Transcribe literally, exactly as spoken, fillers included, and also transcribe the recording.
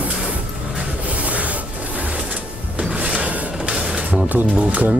Вот тут был камин.